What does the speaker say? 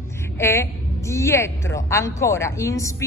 E dietro, ancora, inspiro.